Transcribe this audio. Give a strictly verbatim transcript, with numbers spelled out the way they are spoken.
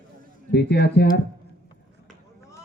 বেঁচে আছে আর।